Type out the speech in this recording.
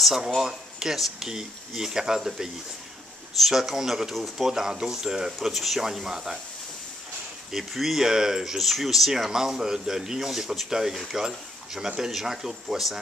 Savoir qu'est-ce qu'il est capable de payer, ce qu'on ne retrouve pas dans d'autres productions alimentaires. Et puis, je suis aussi un membre de l'Union des producteurs agricoles. Je m'appelle Jean-Claude Poisson.